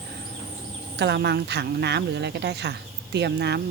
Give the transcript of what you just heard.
กระมังถังน้ำหรืออะไรก็ได้ค่ะ เตรียมน้ำ